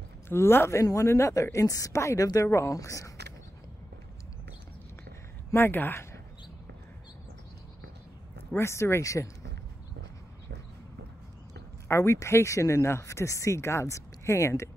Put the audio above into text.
Loving one another in spite of their wrongs. My God. Restoration. Are we patient enough to see God's hand